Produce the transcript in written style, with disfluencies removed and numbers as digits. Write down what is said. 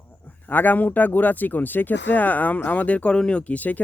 আগা মোটা গোড়া চিকন, সেক্ষেত্রে আমাদের করণীয় কি? সেক্ষেত্রে।